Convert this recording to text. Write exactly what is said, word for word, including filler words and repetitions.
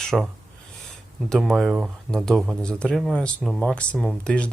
Що, думаю, надовго не затримаюсь, ну, максимум тиждень.